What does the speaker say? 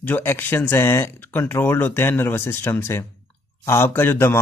जो एक्शंस हैं कंट्रोल्ड होते हैं नर्वस सिस्टम से। आपका जो दिमाग।